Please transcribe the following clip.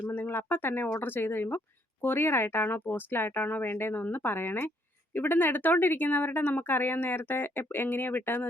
നിങ്ങൾ അപ്പം തന്നെ ഓർഡർ ചെയ്ത് കഴിയുമ്പം കൊറിയറായിട്ടാണോ പോസ്റ്റിലായിട്ടാണോ വേണ്ടതെന്നൊന്ന് പറയണേ. ഇവിടുന്ന് എടുത്തോണ്ടിരിക്കുന്നവരുടെ നമുക്കറിയാം നേരത്തെ എങ്ങനെയാണ് വിട്ടതെന്ന്.